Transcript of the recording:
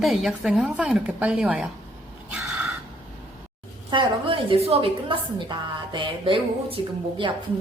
이 학생은 항상 이렇게 빨리 와요. 자, 여러분, 이제 수업이 끝났습니다. 네, 매우 지금 목이 아픈데.